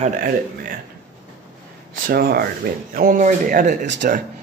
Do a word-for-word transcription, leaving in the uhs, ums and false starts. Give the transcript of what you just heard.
How to edit, man. So hard. I mean, the only way to edit is to